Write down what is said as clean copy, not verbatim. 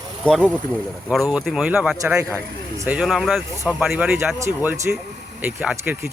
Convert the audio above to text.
গর্ভবতী মহিলারা। গর্ভবতী মহিলা, বাচ্চারাই খায়। সেই জন্য আমরা সব বাড়ি বাড়ি যাচ্ছি, বলছি এই আজকের খিচুড়ি।